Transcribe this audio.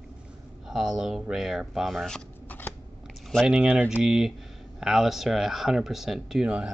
Holo rare, bummer. Lightning Energy, Alistair, I 100% do not